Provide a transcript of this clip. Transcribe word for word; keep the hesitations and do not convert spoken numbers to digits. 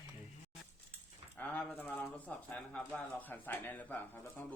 เอาครับเราจะมาลองทดสอบใช้นะครับ ว่าเราขันสายแน่นหรือเปล่าครับเราต้องดู